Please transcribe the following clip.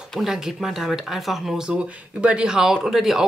Und dann geht man damit einfach nur so über die Haut, unter die Augen.